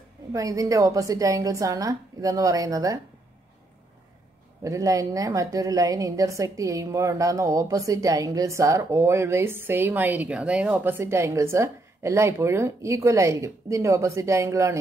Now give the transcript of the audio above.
ഇപ്പം ഇതിന്റെ opposite angles ആണ് ഇതെന്ന് പറയുന്നത്. ഒരു ലൈനിനെ മറ്റൊരു ലൈൻ ഇന്റർസെക്റ്റ് ചെയ്യുമ്പോൾ ഉണ്ടാകുന്ന opposite angles are always same ആയിരിക്കും. അതായത് ഓപ്പോസിറ്റ് ആംഗിൾസ് എല്ലായ്പ്പോഴും ഈക്വൽ ആയിരിക്കും. ഇതിന്റെ ഓപ്പോസിറ്റ് ആംഗിളാണ്.